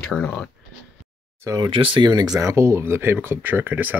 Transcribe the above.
Turn on. So just to give an example of the paperclip trick, I just have